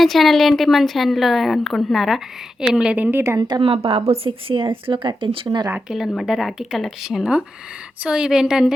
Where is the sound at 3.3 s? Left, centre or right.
Right.